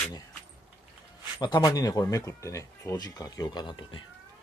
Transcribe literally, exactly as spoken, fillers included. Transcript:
ね。まあ、たまにね、これめくってね、掃除機かけようかなとね。